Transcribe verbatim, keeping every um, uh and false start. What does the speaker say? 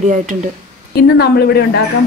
ആയിട്ടുണ്ട്. ഇന്ന് നമ്മളിവിടെ ഉണ്ടാക്കാൻ